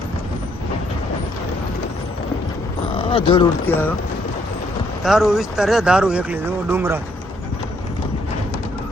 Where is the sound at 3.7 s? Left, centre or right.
Centre.